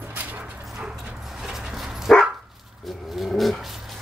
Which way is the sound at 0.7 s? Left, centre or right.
Centre.